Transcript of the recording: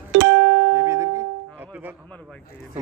ये भी इधर की आपके पास? हमारे भाई की।